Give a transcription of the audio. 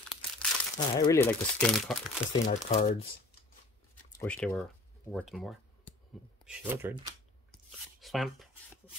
I really like the stain art cards. Wish they were worth more. Sheoldred. Swamp.